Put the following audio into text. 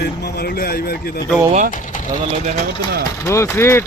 মামার হলে আইবার কি? কি গো বাবা? দাদার লগে দেখা করতো না? বলছি।